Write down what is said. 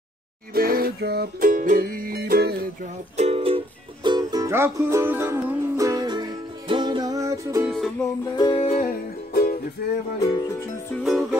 Baby drop, baby drop. Drop cools the moon, my nights will be so lonely. If ever you should choose to go.